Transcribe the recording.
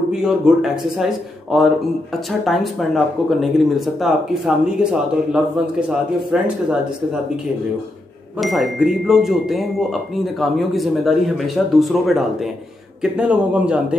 Be your good exercise और अच्छा time spend आपको करने के लिए मिल सकता है आपकी फैमिली के साथ और लव्ड वंस के साथ या फ्रेंड्स के साथ, जिसके साथ भी खेल रहे हो। नंबर 5, गरीब लोग जो होते हैं वो अपनी नाकामियों की जिम्मेदारी हमेशा दूसरों पर डालते हैं। कितने लोगों को हम जानते